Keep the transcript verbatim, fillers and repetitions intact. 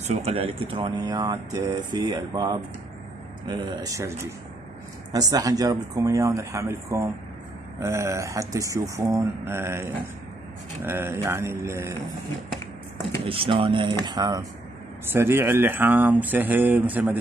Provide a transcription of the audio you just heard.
سوق الإلكترونيات في الباب الشرجي. هسه حنجرب لكم اياه ونلحم لكم حتى تشوفون يعني شلون يلحم، سريع اللحام وسهل مثل ما.